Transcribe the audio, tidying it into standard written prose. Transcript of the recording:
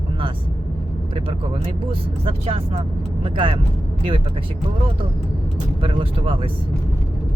У нас припаркований бус завчасно. Вмикаємо лівий показчик повороту, перелаштувались.